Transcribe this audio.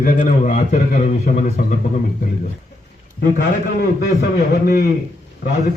నిజంగానే ఒక ఆశ్చర్యకర విషయం అనే సందర్భంగా మీకు తెలియజేస్తాను. ఈ కార్యక్రమం ఉద్దేశం ఎవరిని రాజకీయ